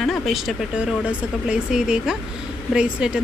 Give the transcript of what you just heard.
അപ്പോൾ ഇഷ്ടപ്പെട്ടവർ ഓർഡേഴ്സൊക്കെ പ്ലേസ് ചെയ്തേക്കുക. ബ്രേസ്ലെറ്റ്.